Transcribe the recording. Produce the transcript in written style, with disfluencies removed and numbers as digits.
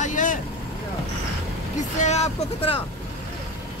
ये किससे है आपको खतरा?